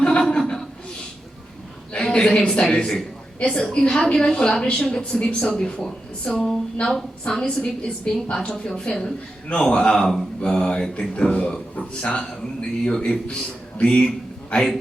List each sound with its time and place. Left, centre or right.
0.2 s chuckle: centre
1.9 s a man's voice: centre